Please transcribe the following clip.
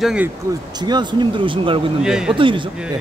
굉장히 그 중요한 손님들이 오시는 걸 알고 있는데 어떤 일이죠?